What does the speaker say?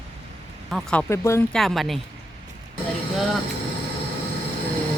เอาเขาไปเบิ้งจ้าบัดนี้ สวัสดีครับ